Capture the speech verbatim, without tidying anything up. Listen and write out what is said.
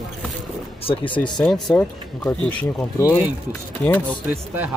Isso aqui seiscentos, certo? Um cartuchinho, controle. quinhentos. quinhentos? O preço tá errado.